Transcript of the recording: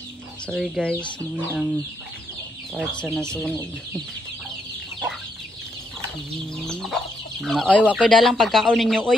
Sorry guys, muna ang part sa nasunog. Mga oy, wa ko'y dalang pagkaon ninyo oy.